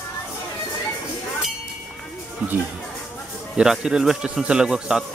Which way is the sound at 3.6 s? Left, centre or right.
Centre.